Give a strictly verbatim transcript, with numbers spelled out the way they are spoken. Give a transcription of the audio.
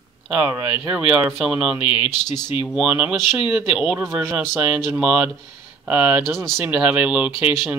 Alright, here we are filming on the H T C One. I'm going to show you that the older version of CyanogenMod uh, doesn't seem to have a location.